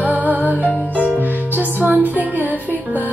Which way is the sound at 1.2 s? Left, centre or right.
Right.